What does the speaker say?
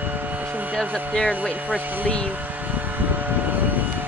There's some doves up there waiting for us to leave.